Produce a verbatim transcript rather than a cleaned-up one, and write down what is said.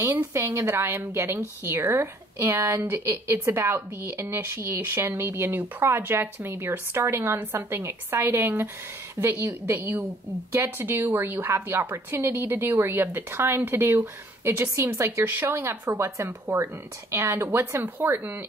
Main thing that I am getting here, and it, it's about the initiation, maybe a new project, maybe you're starting on something exciting that you that you get to do, or you have the opportunity to do, or you have the time to do. It just seems like you're showing up for what's important, and what's important